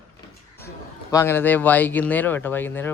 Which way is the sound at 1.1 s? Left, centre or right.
Centre.